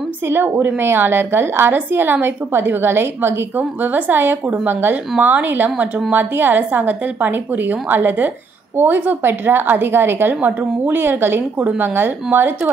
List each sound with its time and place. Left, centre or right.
0.3 s a woman's voice: right